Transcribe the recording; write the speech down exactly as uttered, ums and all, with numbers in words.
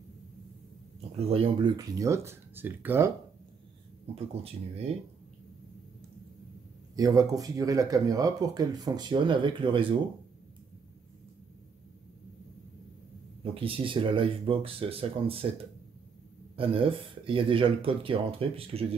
Donc le voyant bleu clignote, c'est le cas. On peut continuer. Et on va configurer la caméra pour qu'elle fonctionne avec le réseau. Donc ici, c'est la Livebox cinquante-sept A neuf. Et il y a déjà le code qui est rentré puisque j'ai déjà